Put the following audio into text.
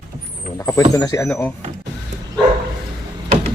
Oh, nakapwesto na si ano oh.